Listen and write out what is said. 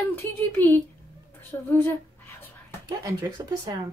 TGP versus Loser House Party. Yeah, and Drake's a piss hound.